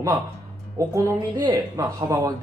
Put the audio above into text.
まあお好みで、まあ、幅は。